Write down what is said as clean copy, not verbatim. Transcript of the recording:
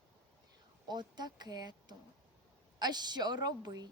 Отаке то. А що робить?